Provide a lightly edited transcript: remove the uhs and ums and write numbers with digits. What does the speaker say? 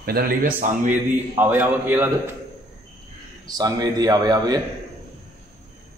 මෙතන ලිව්වේ සංවේදී අවයව කියලාද? සංවේදී අවයවය.